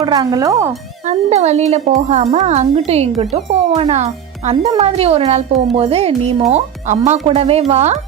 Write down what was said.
போடுறாங்களோ அந்த வழியில போகாம அங்கிட்டும் இங்கிட்டும் போவானா. அந்த மாதிரி ஒரு நாள் போகும்போது, நீமோ அம்மா கூடவே வா,